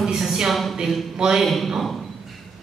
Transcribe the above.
Profundización del modelo, ¿no?